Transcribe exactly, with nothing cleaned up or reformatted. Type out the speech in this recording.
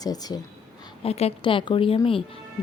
আছে। এক একটা অ্যাকোরিয়ামে।